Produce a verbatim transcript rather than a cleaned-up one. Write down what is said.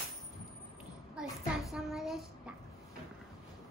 ごちそうさまでした。